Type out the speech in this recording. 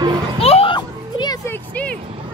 Åh! 360!